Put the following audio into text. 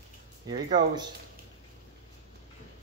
Here he goes.